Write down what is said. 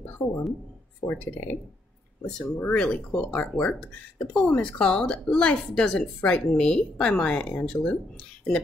Poem for today with some really cool artwork. The poem is called Life Doesn't Frighten Me by Maya Angelou, and the